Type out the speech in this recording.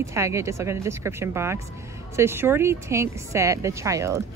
Tag it, just look in the description box. It says Shorty Tank Set the Child.